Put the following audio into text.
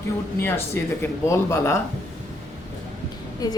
Cute নিয়ে আসছি, দেখেন বলবালা। এই যে।